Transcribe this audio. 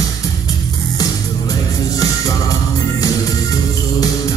Your legs are strong and you're so, so.